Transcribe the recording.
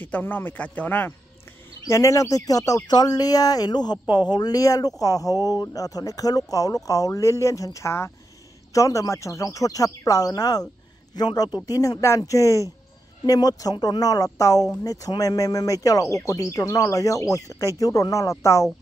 Tao nó mày cả cho nè. Giờ nên là tôi cho tao cho lia, lúc họ bỏ họ lia, lúc họ họ thằng này khơi lúc họ lia lia thành cha, cho tao mà chẳng trong chốt chắp lờ nữa, trong tao tụi tí năng đan chê, nên mất sống cho nó là tàu, nên sống mẹ mẹ mẹ mẹ cho là ô có đi cho nó là do ô cái chú cho nó là tàu.